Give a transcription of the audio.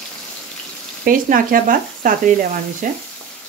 Paste નાખ્યા બાદ સાતળી લેવાની છે.